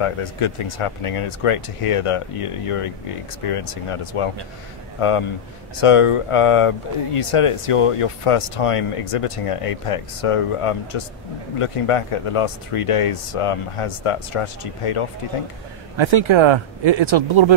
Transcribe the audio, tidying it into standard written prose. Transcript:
There's good things happening, and it's great to hear that you're experiencing that as well. Yeah. So you said it's your first time exhibiting at APECS. So just looking back at the last 3 days, has that strategy paid off, do you think? I think it's a little bit